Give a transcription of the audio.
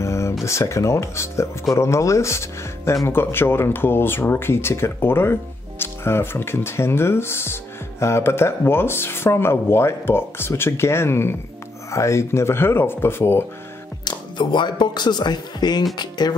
The second oldest that we've got on the list. Then we've got Jordan Poole's rookie ticket auto from Contenders. But that was from a white box, which again, I'd never heard of before. The white boxes, I think every